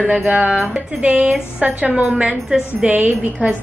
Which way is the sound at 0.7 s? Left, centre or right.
Right.